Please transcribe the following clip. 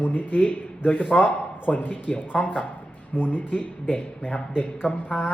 มูลนิธิ โดยเฉพาะคนที่เกี่ยวข้องกับมูลนิธิเด็กนะครับ เด็กกำพร้า